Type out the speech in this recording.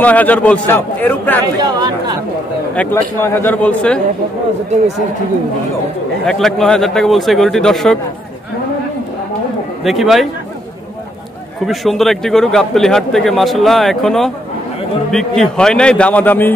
9,000 বলছে, 1,09,000 বলছে, 1,09,000 টাকা বলছে গরুটি। দর্শক দেখি ভাই, খুবই সুন্দর একটি গরু গাবতলী হাট থেকে মাশাআল্লাহ এখনো বিক্রি হয় নাই, দামাদামি।